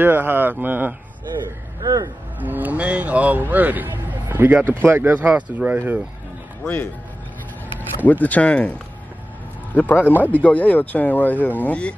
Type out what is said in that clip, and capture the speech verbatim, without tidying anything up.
Yeah, highs, man. Yeah. You know what I mean? Already. We got the plaque that's hostage right here. Real. With the chain. It probably it might be Go Yayo chain right here, man. Yeah.